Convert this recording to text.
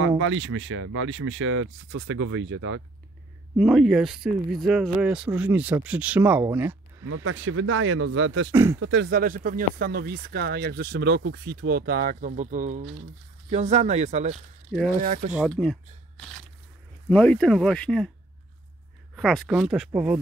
Baliśmy się, co z tego wyjdzie, tak? No i jest, widzę, że jest różnica, przytrzymało, nie? No tak się wydaje, no to też zależy pewnie od stanowiska, jak w zeszłym roku kwitło, tak, no bo to wiązane jest, ale jest no jakoś... ładnie. No i ten właśnie Haskon też powoduje.